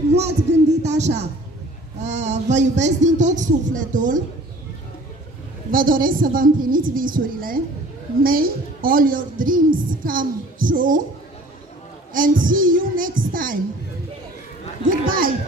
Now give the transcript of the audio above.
Nu ați gândit așa. Vă iubesc din tot sufletul. Vă doresc să vă împliniți visurile. May all your dreams come true and see you next time. Goodbye!